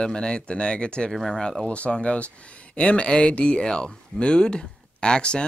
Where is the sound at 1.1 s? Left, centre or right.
Centre.